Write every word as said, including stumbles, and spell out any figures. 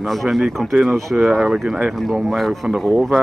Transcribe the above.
Nou zijn die containers eigenlijk in eigendom eigenlijk van de ROVA.